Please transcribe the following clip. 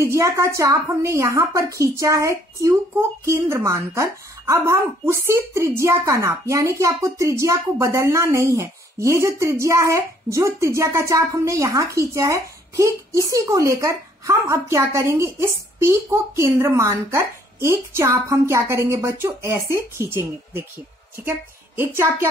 त्रिज्या का चाप हमने यहाँ पर खींचा है Q को केंद्र मानकर। अब हम उसी त्रिज्या का नाप, यानी कि आपको त्रिज्या को बदलना नहीं है, ये जो त्रिज्या है, जो त्रिज्या का चाप हमने यहाँ खींचा है, ठीक इसी को लेकर हम अब क्या करेंगे, इस P को केंद्र मानकर एक चाप हम क्या करेंगे बच्चों, ऐसे खींचेंगे। देखिए, ठीक है, एक चाप क्या